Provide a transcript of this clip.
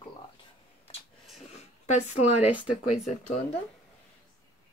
Claro. Para selar esta coisa toda.